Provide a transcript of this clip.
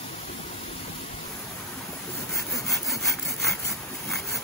(no speech)